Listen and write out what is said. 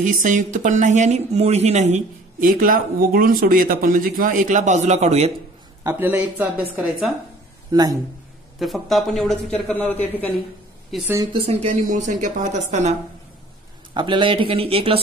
ही संयुक्त पण नाही आणि मूळही नाही. एकला वगळून सोडूयात आपण, म्हणजे किंवा एकला बाजूला काढूयात, आपल्याला एकचा अभ्यास करायचा नाही. तर फक्त आपण एवढाच विचार करणार आहोत या ठिकाणी की संयुक्त संख्या आणि मूळ संख्या पाहत असताना आपल्याला या ठिकाणी एकला.